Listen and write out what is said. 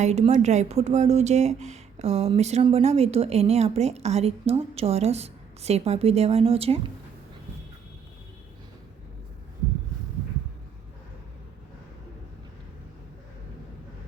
સાઈડમાં ડ્રાયફ્રૂટવાળું જે મિશ્રણ બનાવીએ તો એને આપણે આ રીતનો ચોરસ શેપ આપી દેવાનો છે.